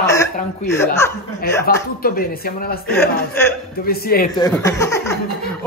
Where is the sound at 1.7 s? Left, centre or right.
Left.